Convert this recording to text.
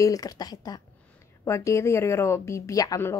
Dheeli karta xitaa. Waa geedo yaryaroo bibiyo camal.